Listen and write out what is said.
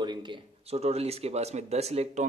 के। So total इसके पास में 10 इलेक्ट्रॉन।